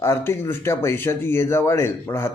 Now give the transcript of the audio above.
आर्थिकदृष्ट्या पैशाची ये जा वाढेल, पण.